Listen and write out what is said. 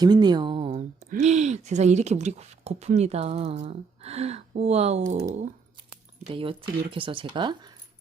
재밌네요. 세상에 이렇게 물이 고픕니다. 우와우. 네, 여튼 이렇게 해서 제가.